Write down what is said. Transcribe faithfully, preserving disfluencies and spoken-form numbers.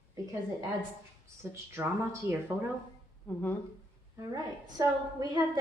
because it adds such drama to your photo. Mm-hmm. All right, so we have